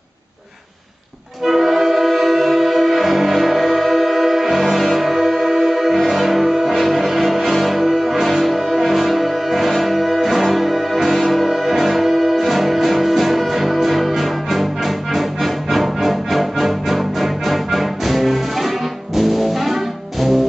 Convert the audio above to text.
(no speech)